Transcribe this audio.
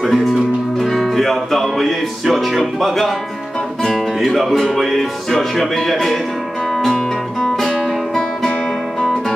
Сплетен, и отдал бы ей все, чем богат, и добыл бы ей все, чем я беден.